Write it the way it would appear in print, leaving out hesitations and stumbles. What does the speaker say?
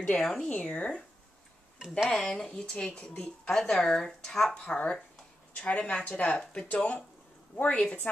Down here. Then you take the other top part, try to match it up, but don't worry if it's not.